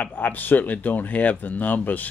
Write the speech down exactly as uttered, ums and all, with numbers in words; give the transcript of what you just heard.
I certainly don't have the numbers.